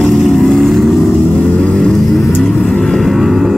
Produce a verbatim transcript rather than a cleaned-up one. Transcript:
(no speech)